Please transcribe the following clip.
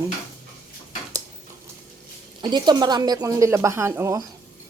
Dito marami akong nilabahan, oh.